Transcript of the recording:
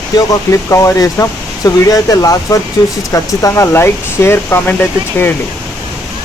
ప్రతి ఒక్క clip cover చేసినాం. సో వీడియో అయితే లాస్ట్ వరకు చూసి ఖచ్చితంగా like, share, comment అయితే చేయండి.